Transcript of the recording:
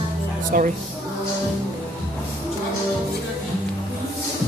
Sorry.